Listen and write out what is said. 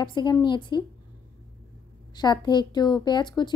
Capsicum নিয়েছি, সাথে একটু পেঁয়াজ কুচি।